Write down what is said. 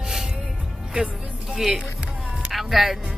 Because I've gotten